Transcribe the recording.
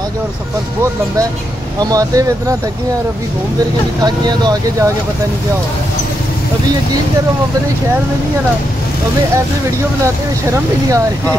आगे और सफ़र बहुत लंबा है, हम आते हुए इतना थके हैं और अभी घूम फिर के भी थक गए हैं, तो आगे जाके पता नहीं क्या होगा। अभी यकीन करो हम अपने शहर में नहीं है ना, हमें ऐसे वीडियो बनाते हुए शर्म भी नहीं आ रही।